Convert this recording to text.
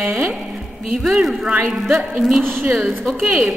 And we will write the initials. Okay.